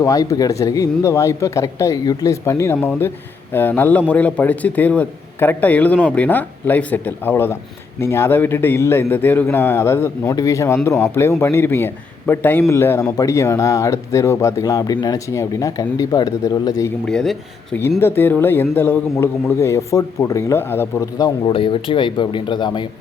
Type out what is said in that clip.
வாய்ப்பு கிடச்சிருக்கு. இந்த வாய்ப்பை கரெக்டாக யூட்டிலைஸ் பண்ணி நம்ம வந்து நல்ல முறையில் படித்து தேர்வை கரெக்டாக எழுதணும் அப்படின்னா லைஃப் செட்டில், அவ்வளோதான். நீங்கள் அதை விட்டுட்டு இல்லை இந்த தேர்வுக்கு நான், அதாவது நோட்டிஃபிகேஷன் வந்துடும், அப்ளைவும் பண்ணியிருப்பீங்க, பட் டைம் இல்லை, நம்ம படிக்க வேணாம், அடுத்த தேர்வை பார்த்துக்கலாம் அப்படின்னு நினச்சிங்க அப்படின்னா கண்டிப்பாக அடுத்த தேர்வில் ஜெயிக்க முடியாது. ஸோ இந்த தேர்வில் எந்த அளவுக்கு முழுக்க முழுக்க எஃபோர்ட் போடுறீங்களோ அதை பொறுத்து தான் உங்களுடைய வெற்றி வாய்ப்பு அப்படின்றது அமையும்.